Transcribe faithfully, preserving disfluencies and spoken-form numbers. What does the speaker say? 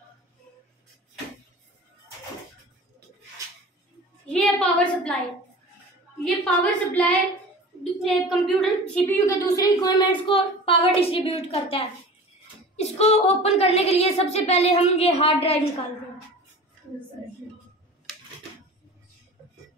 ये है power supply. ये power supply computer C P U के दूसरे इक्विपमेंट्स को पावर डिस्ट्रीब्यूट करता है। इसको ओपन करने के लिए सबसे पहले हम ये हार्ड ड्राइव निकालते हैं।